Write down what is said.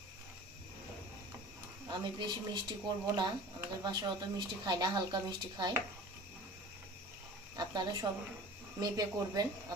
আমি বেশি মিষ্টি করব না, আমাদের বাসায় অত মিষ্টি খাই না, হালকা মিষ্টি খাই। আপনারা সব মেপে করবেন।